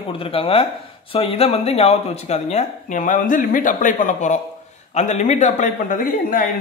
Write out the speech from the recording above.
கொடுத்துருக்காங்க. ஸோ இதை வந்து ஞாபகத்தை வச்சுக்காதீங்க. நம்ம வந்து லிமிட் அப்ளை பண்ண போகிறோம். அந்த லிமிட் அப்ளை பண்ணுறதுக்கு என்ன?